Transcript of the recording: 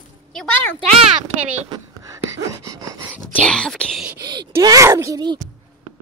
You better dab, kitty. Dab, kitty. Dab, kitty.